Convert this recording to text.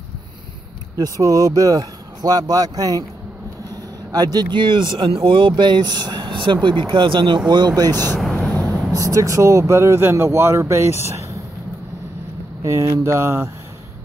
Just with a little bit of flat black paint. I did use an oil base simply because I know oil base sticks a little better than the water base. And